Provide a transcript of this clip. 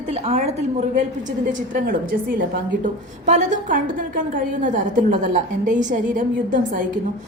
ആഴത്തിൽ മുറിവേൽപ്പിച്ചതിന്റെ ചിത്രങ്ങളും ജസീല പങ്കിട്ടു. പലതും കണ്ടു നിൽക്കാൻ കഴിയുന്ന തരത്തിലുള്ളതല്ല. എന്റെ ഈ ശരീരം യുദ്ധം സഹിക്കുന്നു.